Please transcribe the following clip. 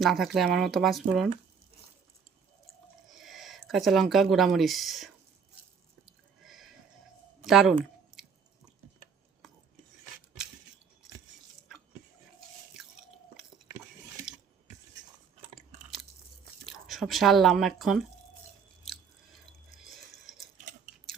না থাকলে আমার মতো পাঁচফোড়ন, কাঁচা লঙ্কা, গুঁড়ামরিচ। দারুণ। সব সারলাম এখন।